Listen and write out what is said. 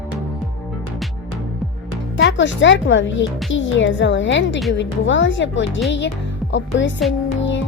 Також церква, в якій, за легендою, відбувалися події, описані.